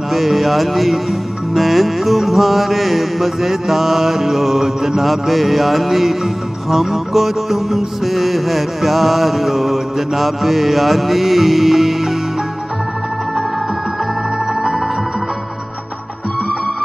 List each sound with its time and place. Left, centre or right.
0.1 s speech: centre
1.5 s music: centre
14.5 s music: centre